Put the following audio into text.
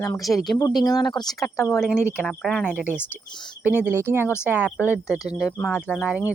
നമുക്ക് ശരിക്കും പുഡിംഗ് എന്ന് പറഞ്ഞാൽ കുറച്ച് കട്ട പോലെ ഇങ്ങനെ ഇരിക്കണം, അപ്പോഴാണ് അതിന്റെ ടേസ്റ്റ്. പിന്നെ ഇതിലേക്ക് ഞാൻ കുറച്ച് ആപ്പിൾ എടുത്തിട്ടുണ്ട്, മാതള നാരങ്ങ.